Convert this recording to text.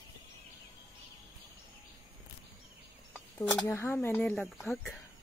तो यहाँ मैंने लगभग